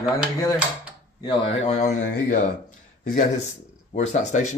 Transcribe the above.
Grinding together. You know, like he's got his where it's not stationary.